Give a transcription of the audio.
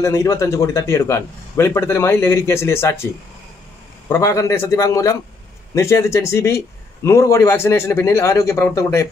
നിന്ന് 25 കോടി തട്ടിയെടുക്കാൻ. വെളിപ്പെടുത്തലുമായി ലഹരി കേസിലെ സാക്ഷി. പ്രഭാകരന്റെ സത്യവാങ്മൂലം നിഷേധിച്ച NCB. 100 കോടി വാക്സിനേഷന് പിന്നിൽ ആരോഗ്യ പ്രവർത്തകരുടെ.